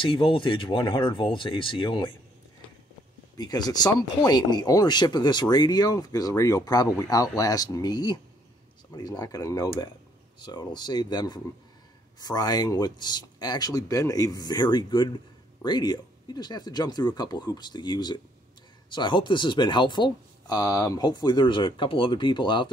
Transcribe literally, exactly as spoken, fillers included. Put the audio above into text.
C voltage, one hundred volts A C only. Because at some point in the ownership of this radio, because the radio probably outlasts me, somebody's not gonna know that. So it'll save them from frying what's actually been a very good radio. You just have to jump through a couple hoops to use it. So I hope this has been helpful. Um, hopefully there's a couple other people out there.